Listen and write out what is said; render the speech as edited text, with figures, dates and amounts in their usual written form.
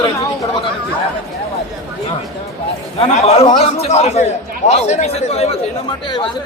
અહીંથી નીકળવાના નથી. ના ના, બહાર કામ છે મારે ભાઈ. આ ઓફિસે તો આવ્યા છે, એના માટે આવ્યા છે.